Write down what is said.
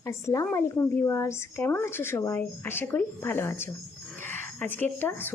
আসসালামু আলাইকুম ভিউয়ার্স, কেমন আছো সবাই? আশা করি ভালো আছো। আজকে একটা